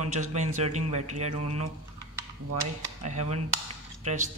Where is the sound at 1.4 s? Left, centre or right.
Right.